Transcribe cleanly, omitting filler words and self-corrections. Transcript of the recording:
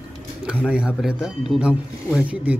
खाना यहाँ पर रहता है, दूध हम वैसे ही दे।